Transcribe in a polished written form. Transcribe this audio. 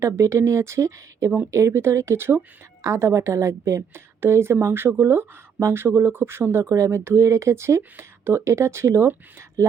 বেটে নিয়েছি এবং এর ভিতরে কিছু আদা বাটা লাগবে। তো এই যে মাংসগুলো খুব সুন্দর করে আমি ধুয়ে রেখেছি। তো এটা ছিল।